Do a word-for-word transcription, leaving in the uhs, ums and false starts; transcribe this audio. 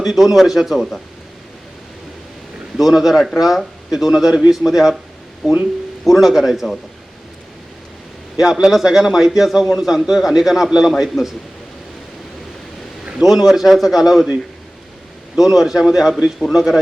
दोन वर्षाचा होता. दोन हजार अठरा ते दोन हजार वीसमध्ये हा पूल पूर्ण करायचा होता. हे आपल्याला सगळ्यांना माहिती असावं म्हणून सांगतोय, अनेकांना आपल्याला माहीत नसेल. दोन वर्षाचा कालावधी, दोन वर्षामध्ये हा ब्रिज पूर्ण करायचा.